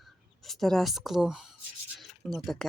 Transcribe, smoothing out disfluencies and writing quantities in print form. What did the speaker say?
Старе скло, воно таке.